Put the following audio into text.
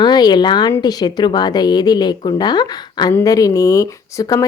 ఎలాంటి శత్రుబాధ ఏది లేకుండా అందరినీ సుఖమయ.